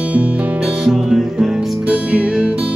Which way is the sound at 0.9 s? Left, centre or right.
Centre.